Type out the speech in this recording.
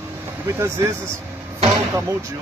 E muitas vezes falta mão de